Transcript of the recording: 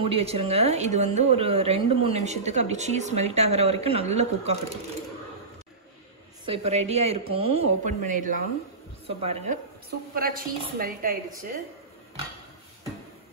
மூடி வச்சுருங்க. இது வந்து ஒரு 2-3 நிமிஷத்துக்கு அப்படி சீஸ் மெல்ட் ஆகிற வரைக்கும் நல்லா குக் ஆகட்டும். ஸோ இப்போ ரெடியாக இருக்கும், ஓப்பன் பண்ணிடலாம். ஸோ பாருங்கள், சூப்பராக சீஸ் மெல்ட் ஆயிடுச்சு.